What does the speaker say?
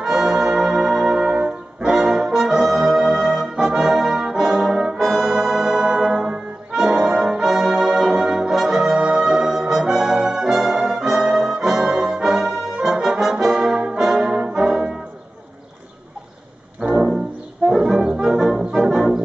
(no speech)